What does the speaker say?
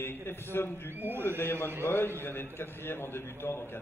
Epsom du Hou, le Diamond Boy, il vient d'être quatrième en débutant, donc à